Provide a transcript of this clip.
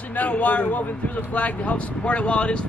Metal wire woven through the flag to help support it while it is